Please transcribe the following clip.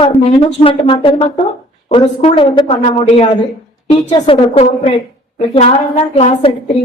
Management மட்டும் ஒரு ஸ்கூலை வந்து பண்ண முடியாது. டீச்சர்ஸோட கோஆப்ரேட், உங்களுக்கு யாரெல்லாம் கிளாஸ் எடுக்கிறீங்க.